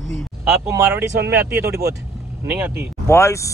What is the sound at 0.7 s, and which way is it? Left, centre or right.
Speech, centre.